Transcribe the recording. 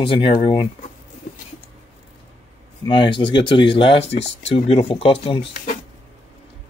In here, everyone. Nice. Let's get to these two beautiful customs.